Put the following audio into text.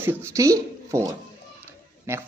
64. Next.